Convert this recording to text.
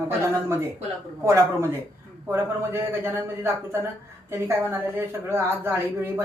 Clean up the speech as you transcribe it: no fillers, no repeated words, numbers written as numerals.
गजाननमध्ये. कोल्हापूर. कोल्हापूरमध्ये गजाननमध्ये दाखवताना त्यांनी काय म्हणाले, सगळं आज जाळी बिळी.